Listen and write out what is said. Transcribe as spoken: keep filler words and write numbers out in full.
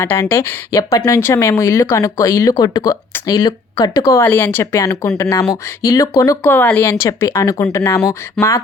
అంటే ఎప్పటి నుంచో మేము ఇల్లు కనుక్కో ఇల్లు కొట్టుకో ఇల్లు కట్టుకోవాలి అని చెప్పి అనుకుంటున్నాము, ఇల్లు కొనుక్కోవాలి అని చెప్పి అనుకుంటున్నాము. మా.